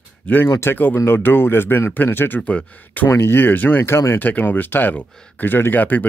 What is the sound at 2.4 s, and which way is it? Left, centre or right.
Speech, centre.